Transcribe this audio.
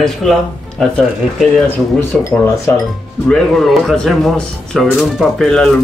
Mezcla hasta que quede a su gusto con la sal. Luego lo hacemos sobre un papel aluminio.